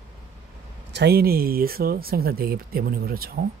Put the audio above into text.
자연에 의해서 생산되기 때문에 그렇죠.